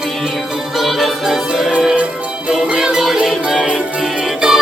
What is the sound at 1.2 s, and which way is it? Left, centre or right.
Music, centre.